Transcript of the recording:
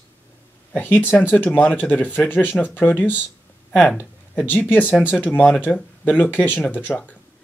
a heat sensor to monitor the refrigeration of produce, and a GPS sensor to monitor the location of the truck.